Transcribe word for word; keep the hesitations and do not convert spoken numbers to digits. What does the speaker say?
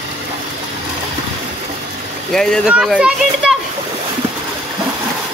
Guys ये देखो guys. Second तक।